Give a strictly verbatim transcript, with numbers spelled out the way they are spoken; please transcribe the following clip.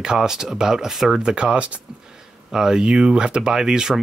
Cost about a third the cost. Uh, you have to buy these from